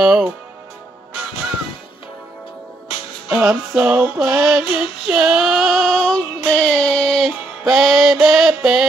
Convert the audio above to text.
I'm so glad you chose me, baby, baby.